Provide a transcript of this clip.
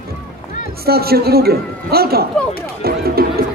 Starcie drugie. Walka!